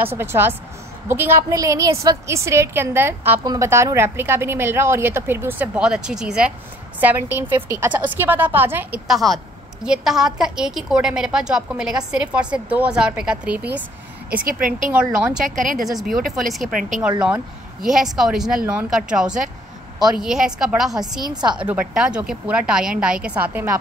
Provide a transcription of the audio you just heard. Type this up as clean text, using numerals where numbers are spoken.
50 booking आपने लेनी है इस वक्त इस रेट के अंदर। आपको मैं बता रहा हूँ रेप्लिका भी नहीं मिल रहा और ये तो फिर भी उससे बहुत अच्छी चीज़ है, 1750। अच्छा, उसके बाद आप आ जाएँ इत्तेहाद। ये इत्तेहाद का एक ही कोड है मेरे पास जो आपको मिलेगा सिर्फ और सिर्फ 2000 रुपये का 3 पीस। इसकी प्रिंटिंग और लॉन चेक करें, this is beautiful. इसकी प्रिंटिंग और लॉन, ये है इसका ओरिजिनल लॉन का ट्राउज़र और ये है इसका बड़ा हसीन सा दुपट्टा जो कि पूरा tie and die के साथ है। मैं।